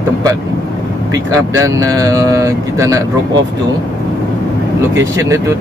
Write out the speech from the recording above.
Tempat pick up dan kita nak drop off tu, location dia tu